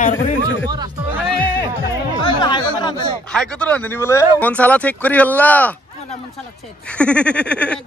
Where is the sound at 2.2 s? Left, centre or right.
Centre.